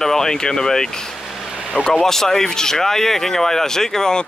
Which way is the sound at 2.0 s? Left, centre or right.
Centre.